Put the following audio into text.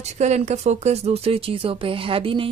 आजकल इनका फोकस दूसरी चीज़ों पे है भी नहीं।